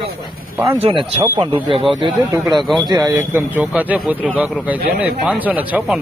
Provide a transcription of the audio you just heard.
556 રૂપિયા ભાવ થયો છે. ટુકડા ઘઉં છે, આ એકદમ ચોખ્ખા છે, પોતરું કાકરું કાંઈ છે નહીં. 556.